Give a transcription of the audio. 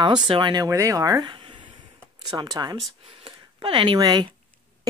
So I know where they are sometimes. But anyway,